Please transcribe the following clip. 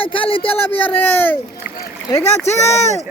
খালি তেলাপিয়া রে, ঠিক আছে।